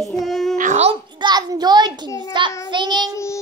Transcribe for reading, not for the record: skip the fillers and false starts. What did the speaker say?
I hope you guys enjoyed. Can you stop singing?